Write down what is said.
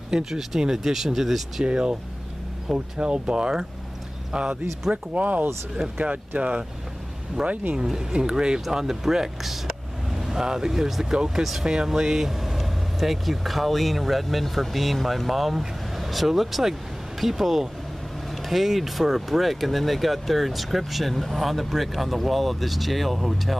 Interesting addition to this jail hotel bar. These brick walls have got writing engraved on the bricks. There's the Guokas family. Thank you, Colleen Redmond, for being my mom. So it looks like people paid for a brick and then they got their inscription on the brick on the wall of this jail hotel.